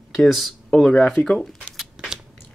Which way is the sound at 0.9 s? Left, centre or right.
Left.